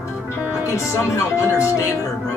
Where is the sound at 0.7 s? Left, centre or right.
Left.